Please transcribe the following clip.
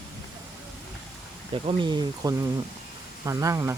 แต่ก็มีคน มานั่งนะ